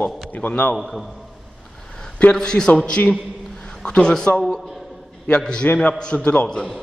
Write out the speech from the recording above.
Jego naukę. Pierwsi są ci, którzy są jak ziemia przy drodze.